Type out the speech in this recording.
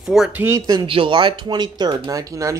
14th and July 23rd, 1994.